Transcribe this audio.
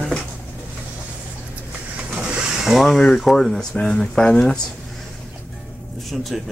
How long are we recording this, man? Like 5 minutes? It shouldn't take.